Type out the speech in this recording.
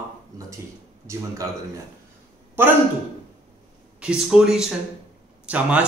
નથી જીવનકાળ દરમિયાન. પરંતુ ખિસકોલી છે, ચામાચીડિયું.